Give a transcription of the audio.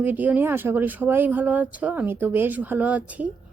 Video নিয়ে। আশা করি সবাই ভালো আছো, আমি তো বেশ ভালো আছি।